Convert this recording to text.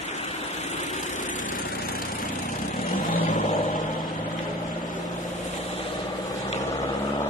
(no speech)